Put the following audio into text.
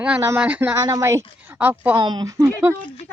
Nga naman na may afam.